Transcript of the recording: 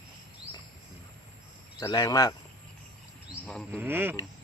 แต่แรงมาก อืม